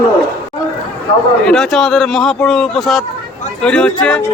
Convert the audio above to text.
এটা হচ্ছে আমাদের মহাপ্রভু প্রসাদ তৈরি হচ্ছে।